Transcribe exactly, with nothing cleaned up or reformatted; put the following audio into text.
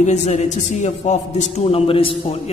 Divisor H C F of this two number is four.